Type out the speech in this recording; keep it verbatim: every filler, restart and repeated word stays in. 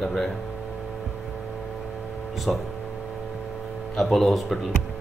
कर रहे हैं, sorry, Apollo hospital.